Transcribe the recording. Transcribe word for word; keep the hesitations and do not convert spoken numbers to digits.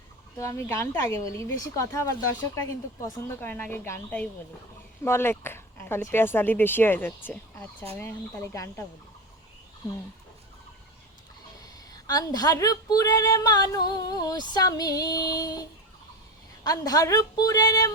তো আমি গানটা আগে বলি, বেশি কথা আবার দর্শকরা কিন্তু পছন্দ করে না, আগে গানটাই বলি। বলেক, খালি পেঁচালি বেশি হয়ে যাচ্ছে। আচ্ছা, আমি এখন তাহলে গানটা বলি। হুম। আন্ধারপুরের মানুষ আমি, আন্ধারপুরের।